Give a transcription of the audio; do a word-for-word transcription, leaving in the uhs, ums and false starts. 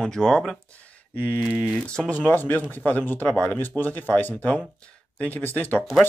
De obra. E somos nós mesmos que fazemos o trabalho, a minha esposa que faz, então tem que ver se tem estoque. Conversa.